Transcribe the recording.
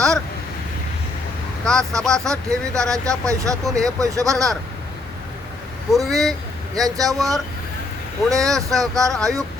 का सभासद ठेवीदारांच्या पैशातून हे पैसे भरणार? पूर्वी यांच्यावर पुणे सहकार आयुक्त.